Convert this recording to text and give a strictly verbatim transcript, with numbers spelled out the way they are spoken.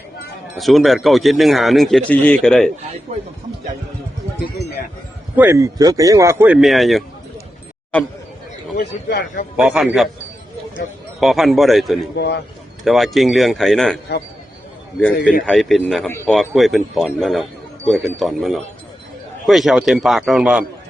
ศูนย์แปดเก้าเจ็ดหนึ่งห้าหนึ่งเจ็ดสี่สี่ก็ได้ กล้วยเผือกก็ยังว่ากล้วยแม่อยู่ครับ โอ้ยสุดยอดครับ พอพันธุ์ครับ พอพันธุ์บ่ได้ตัวนี้ บ่ แต่ว่าเก่งเรื่องไถนะ ครับ เรื่องเป็นไถเป็นนะครับเพราะว่ากล้วยเป็นตอนมาแล้วกล้วยเป็นตอนมาแล้วกล้วยแขวเต็มปากแล้วว่า